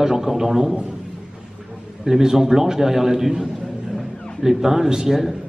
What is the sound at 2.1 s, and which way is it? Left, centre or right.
A man's voice, centre.